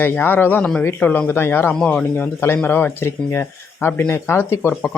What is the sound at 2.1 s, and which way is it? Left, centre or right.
Speech, left.